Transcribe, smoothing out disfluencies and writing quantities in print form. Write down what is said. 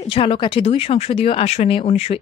ঝালকাঠি ২ সংসদীয় আসনে ১৯০১